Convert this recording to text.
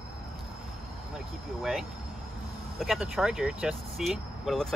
I'm gonna keep you away. Look at the charger, just see what it looks like.